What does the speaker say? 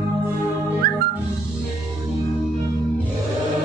(no speech)